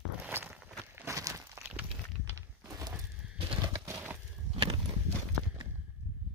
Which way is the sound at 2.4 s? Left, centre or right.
Right.